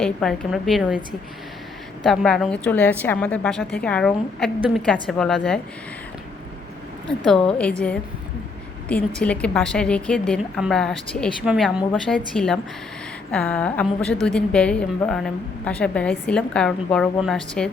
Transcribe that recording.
এই পার্কে আমরা বের হয়েছি। তো আমরা আড়ংয়ে চলে আসছি। আমাদের বাসা থেকে আড়ং একদমই কাছে বলা যায়। তো এই যে তিন ছেলেকে বাসায় রেখে দেন আমরা আসছি। এই সময় আমি আম্মুর বাসায় ছিলাম। আম্মুর বাসায় 2 দিন মানে বাসায় বেড়াইছিলাম, কারণ বড় বোন আসছে।